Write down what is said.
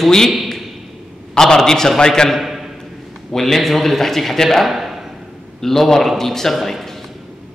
فوقيك upper deep cervical، وال lymph node اللي تحتيك هتبقى lower deep cervical.